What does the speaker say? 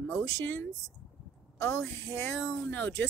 Emotions? Oh, hell no. Just